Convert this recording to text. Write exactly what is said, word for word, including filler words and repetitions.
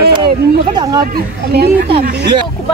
Eh, mmepata ngapi? Ameanguka mbili.